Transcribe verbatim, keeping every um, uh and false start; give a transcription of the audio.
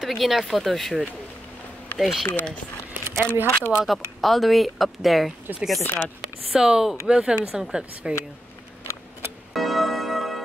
To begin our photo shoot. There she is. And we have to walk up all the way up there. Just to get the shot. So we'll film some clips for you.